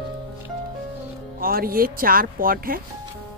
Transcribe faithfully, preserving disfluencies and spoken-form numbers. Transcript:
और ये चार पॉट है।